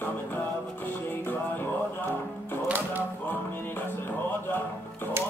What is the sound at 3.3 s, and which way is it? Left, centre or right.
Music, left.